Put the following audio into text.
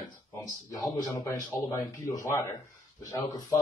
Want je handen zijn opeens allebei een kilo zwaarder. Dus elke fout.